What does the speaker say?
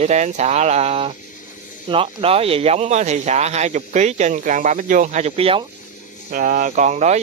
Thì đây anh xạ là nó đối về giống thì xạ 20 kg trên ngàn 3 mét vuông, 20 kg giống. Là còn đối.